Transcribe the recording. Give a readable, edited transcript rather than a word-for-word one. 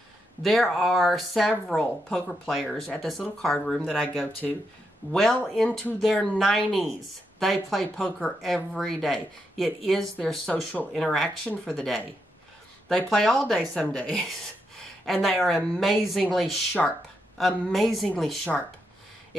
There are several poker players at this little card room that I go to, well into their 90s. They play poker every day. It is their social interaction for the day. They play all day some days, and they are amazingly sharp, amazingly sharp.